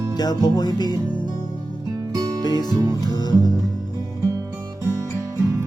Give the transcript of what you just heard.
จะโบยบิน ไปสู่เธอ